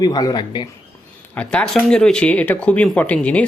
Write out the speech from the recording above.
ভালো রাখবে। আর তার সঙ্গে রয়েছে, এটা খুবই ইম্পর্টেন্ট জিনিস।